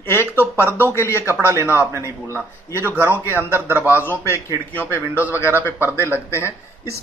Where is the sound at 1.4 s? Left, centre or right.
Right.